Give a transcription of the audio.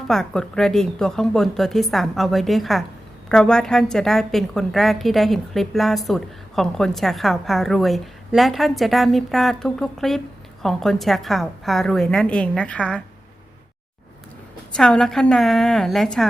ฝากกดกระดิ่งตัวข้างบนตัวที่ 3 เอาไว้ด้วยค่ะ เพราะว่าท่านจะได้เป็นคนแรกที่ได้เห็นคลิปล่าสุดของคนแชร์ข่าวพารวย และท่านจะได้ไม่พลาดทุกๆคลิปของคนแชร์ข่าวพารวยนั่นเองนะคะ ชาวลัคนาและชา